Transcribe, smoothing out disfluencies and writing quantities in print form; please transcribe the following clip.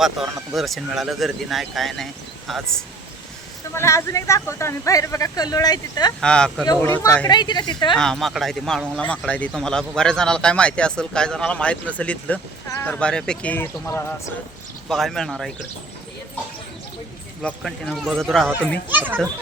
वातावरणात दर्शन मिळालं, गर्दी नाही, काय नाही आज. तुम्हाला अजून एक दाखवतो आम्ही बाहेर. बघा, कल्लोळ आहे तिथं. हा, कलोळच आहे. एवढी माकडं आहे तिथं तिथं. हा, माकडा आहे ते, माळुंगला माकडा आहे ते. तुम्हाला बऱ्याच जणाला काय माहिती असेल, काय जणाला माहीत नसेल इथलं. तर बऱ्यापैकी तुम्हाला असं बघायला मिळणार आहे इकडं. ब्लॉग कंटिन्यू बघत राहा तुम्ही फक्त.